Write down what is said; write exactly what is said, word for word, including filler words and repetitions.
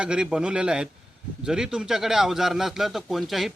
घरी बनवलेल्या आहेत. जरी तुमच्याकडे अवजार नसलं तर कोणत्याही.